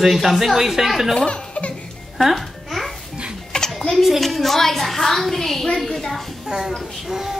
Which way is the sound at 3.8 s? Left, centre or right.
Centre.